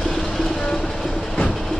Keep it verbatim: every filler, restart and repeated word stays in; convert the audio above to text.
(no speech)